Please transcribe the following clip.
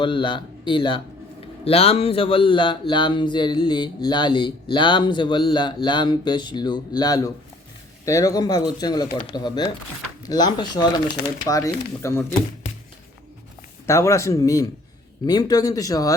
লা ইলা, লাম জবল্লা লাম জেরলি লালি, লাম জবল্লা লাম পেশলু লালু। তো এরকমভাবে উচ্চারণগুলো করতে হবে। লামটা সহজ, আমরা সবাই পারি মোটামুটি। তারপর আসেন মিম। মিমটাও কিন্তু সহজ।